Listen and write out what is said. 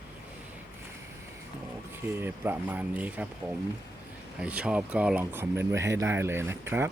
โอเคประมาณนี้ครับผม ใครชอบก็ลองคอมเมนต์ไว้ให้ได้เลยนะครับ